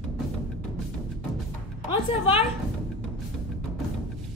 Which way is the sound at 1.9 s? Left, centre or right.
Centre.